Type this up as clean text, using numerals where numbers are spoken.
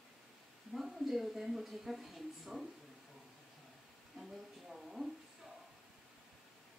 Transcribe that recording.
What we'll do then, we'll take our pencil and we'll draw.